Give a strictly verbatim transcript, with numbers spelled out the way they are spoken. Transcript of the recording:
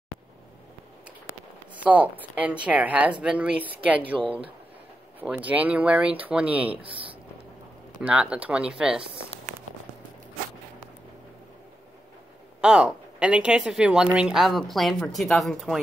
Salt and Chair has been rescheduled for January twenty-eighth, not the twenty-fifth. Oh, and in case if you're wondering, I have a plan for two thousand twenty.